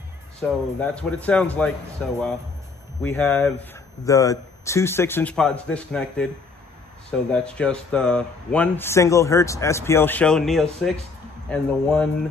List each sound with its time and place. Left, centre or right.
0.4 s speech: centre